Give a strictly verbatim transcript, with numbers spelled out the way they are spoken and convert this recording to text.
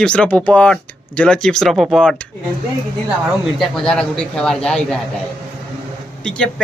ଚିପ୍ସର ପୋପଟ, ଜଲ ଚିପ୍ସର ପୋପଟ। ଏନ୍ତେ କିଛି ନା, ମିର୍ଚା କଞ୍ଚାଟା ଗୁଟେ ଖାଇବାର ଯା ଏଇଟା ହେଟା। ଟିକେ।